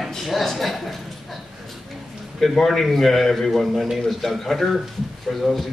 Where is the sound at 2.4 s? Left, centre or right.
Centre.